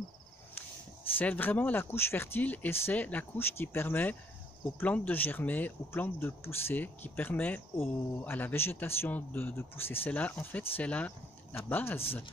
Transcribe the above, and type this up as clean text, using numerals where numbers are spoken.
C'est vraiment la couche fertile et c'est la couche qui permet aux plantes de germer, aux plantes de pousser, qui permet à la végétation de pousser. C'est là, en fait, c'est la base.